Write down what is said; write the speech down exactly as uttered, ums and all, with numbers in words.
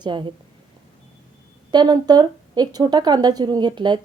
आहेत. त्यानंतर एक छोटा कांदा चिरून घेतला आहे.